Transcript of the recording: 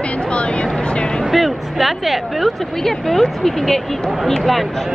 Fans follow you for sharing. Boots, that's it. Boots, if we get boots, we can eat lunch.